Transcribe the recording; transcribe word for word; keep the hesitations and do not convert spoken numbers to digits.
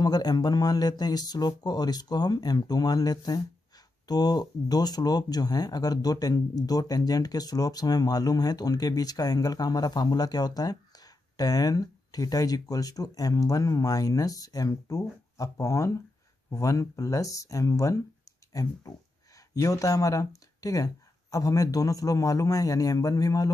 अगर M one मान लेते हैं इस स्लोप को और इसको हम एम टू मान लेते हैं, तो दो स्लोप जो हैं, अगर दो टें दो टेंजेंट के स्लोप्स हमें मालूम है तो उनके बीच का एंगल का हमारा फार्मूला क्या होता है, tan theta is equals to M one minus M two upon one plus M one M two, ये होता है हमारा, ठीक है। अब हमें दोनों स्लोप मालूम है, यानी एम वन भी मालूम।